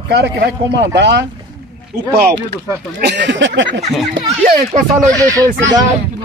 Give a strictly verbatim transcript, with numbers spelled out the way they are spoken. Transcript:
O cara que vai comandar o palco. E aí, com essa alegria e felicidade.